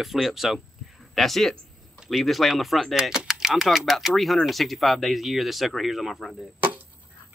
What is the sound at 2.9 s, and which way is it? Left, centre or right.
Speech, centre.